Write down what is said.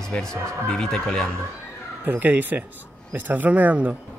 Versos, vivita y coleando. ¿Pero qué dices? ¿Me estás bromeando?